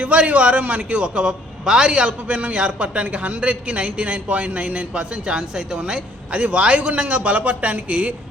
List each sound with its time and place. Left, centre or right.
0.0 s a man's voice: right